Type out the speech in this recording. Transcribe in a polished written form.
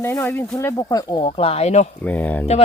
น้อยๆวินเพิ่นเลยบ่ค่อยออกหลายเนาะ แม่น